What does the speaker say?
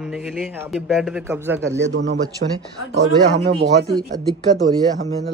के लिए। ये बेड पे कब्जा कर लिया दोनों बच्चों ने, और भैया हमें बहुत ही दिक्कत हो रही है, हमें ना।